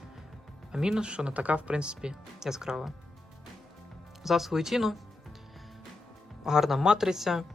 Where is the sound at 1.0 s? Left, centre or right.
Right.